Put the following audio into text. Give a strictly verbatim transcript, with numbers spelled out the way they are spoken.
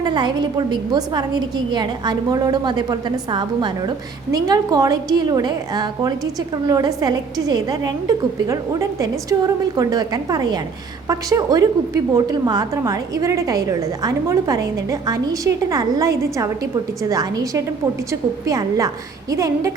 ലൈവിൽ ഇപ്പോൾ big boss പറഞ്ഞിരിക്കുകയാണ് അനുമോളോടും അതേപോലെ തന്നെ സാബുമാനോടും, നിങ്ങൾ ക്വാളിറ്റിയിലൂടെ ക്വാളിറ്റി ചെക്കറിലൂടെ സെലക്ട് ചെയ്ത രണ്ട് കുപ്പികൾ ഉടൻ തന്നെ സ്റ്റോർ റൂമിൽ കൊണ്ടുവെക്കാൻ പറയുകയാണ്. പക്ഷേ ഒരു കുപ്പി ബോട്ടിൽ മാത്രമാണ് ഇവരുടെ കയ്യിലുള്ളത്. അനുമോൾ പറയുന്നുണ്ട്, അനീഷേട്ടനല്ല ഇത് ചവിട്ടി പൊട്ടിച്ചത്, അനീഷേട്ടൻ പൊട്ടിച്ച കുപ്പി അല്ല, ഇതെന്റെ.